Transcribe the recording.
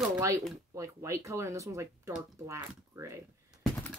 A light, like, white color, and this one's like dark black gray.